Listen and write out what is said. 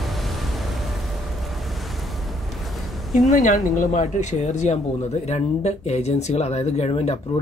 ഇന്ന് ഞാൻ നിങ്ങളുമായിട്ട് ഷെയർ ചെയ്യാൻ പോകുന്നത് രണ്ട് ഏജൻസികൾ, അതായത് ഗവൺമെൻറ് അപ്രൂവ്ഡ്.